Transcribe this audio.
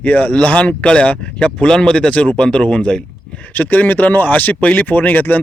या लहान कळ्या ह्या फुलांमध्ये त्याचे रूपांतर होऊन जाईल. शेतकरी मित्रांनो, अशी पहिली फवारणी घेतल्यानंतर.